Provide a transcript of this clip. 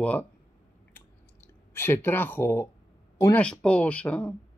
Se trajo una esposa.